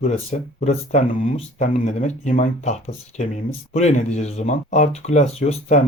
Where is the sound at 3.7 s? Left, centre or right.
Left.